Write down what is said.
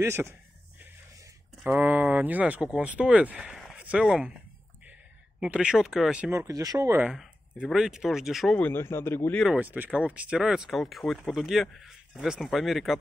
Весит. Не знаю, сколько он стоит. В целом, ну, трещотка семерка дешевая. Вибрейки тоже дешевые, но их надо регулировать. То есть колодки стираются, колодки ходят по дуге. Соответственно, по мере